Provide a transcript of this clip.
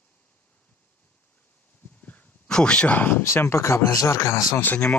Фу, все, всем пока, блин, жарко, на солнце не могу.